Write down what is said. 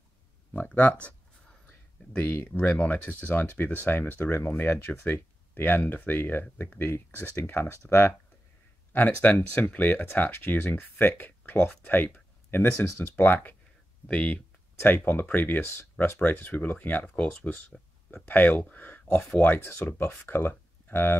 Like that. The rim on it is designed to be the same as the rim on the edge of the end of the existing canister there. And it's then simply attached using thick cloth tape. In this instance, black. The tape on the previous respirators we were looking at, of course, was a pale off-white sort of buff colour.